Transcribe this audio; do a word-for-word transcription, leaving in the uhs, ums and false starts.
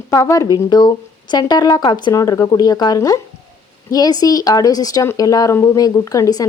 Power window, centre lock ஆப்ஷனோடு இருக்கக்கூடிய காருங்க. AC, audio system எல்லாம் ரொம்பவுமே குட் கண்டிஷன்.